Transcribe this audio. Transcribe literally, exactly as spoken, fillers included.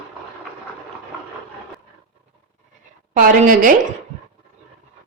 பாருங்க கைஸ்.